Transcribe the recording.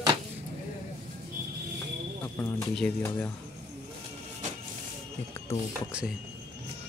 अपना डीजे भी आ गया, एक दो बक्से।